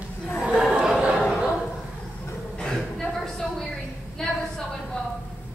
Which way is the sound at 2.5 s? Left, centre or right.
Centre.